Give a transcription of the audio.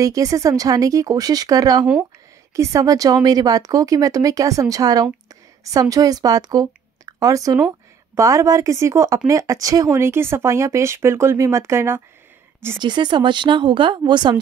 तरीके से समझाने की कोशिश कर रहा हूँ कि समझ जाओ मेरी बात को कि मैं तुम्हें क्या समझा रहा हूँ। समझो इस बात को। और सुनो, बार बार किसी को अपने अच्छे होने की सफाइयाँ पेश बिल्कुल भी मत करना। जिसे समझना होगा वो समझ।